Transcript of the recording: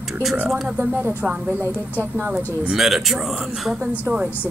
It is one of the Metatron-related technologies. Metatron. Weapon storage.